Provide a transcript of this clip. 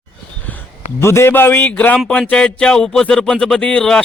दुधेबावी ग्रामपंचायतच्या उपसरपंचपदी.